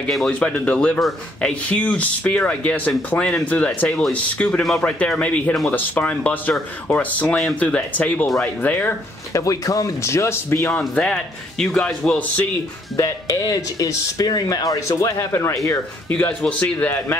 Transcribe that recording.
Gable. He's about to deliver a huge spear, I guess, and plant him through that table. He's scooping him up right there, maybe hit him with a spine buster or a slam through that table right there. If we come just beyond that, you guys will see that Edge is spearing Matt. Alright, so what happened right here, you guys will see that Matt